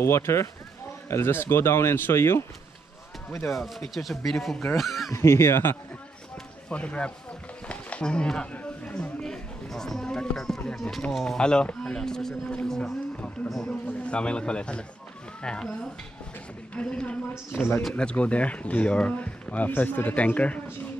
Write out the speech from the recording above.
Water. I'll just go down and show you. With the pictures of beautiful girl. Yeah. Photograph. Oh. Hello. Tamenglong College. So let's go there to your first to the tanker.